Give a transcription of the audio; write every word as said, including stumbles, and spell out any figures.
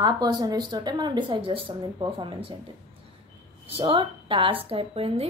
ఆ పర్సంటేజ్ తోటే మనం డిసైడ్ చేస్తాం దీని పర్ఫార్మెన్స్ ఏంటి. సో టాస్క్ అయిపోయింది.